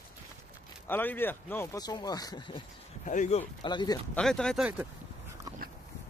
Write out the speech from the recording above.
À la rivière. Non, pas sur moi. Allez, go, à la rivière. Arrête, arrête, arrête.